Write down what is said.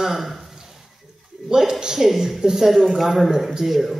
What can the federal government do?